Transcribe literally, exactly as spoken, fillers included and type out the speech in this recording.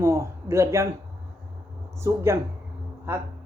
หม้อเดือดยัง สุกยัง ผัก